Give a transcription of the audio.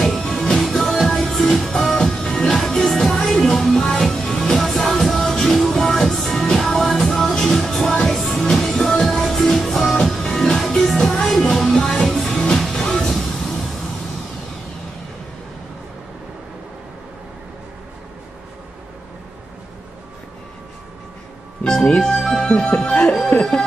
We gon' light it up like it's dynamite. 'Cause I told you once, now I told you twice. We gon' light it up like it's dynamite. You sneeze?